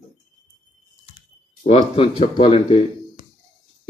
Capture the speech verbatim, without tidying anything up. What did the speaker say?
వాస్తవం చెప్పాలంటే.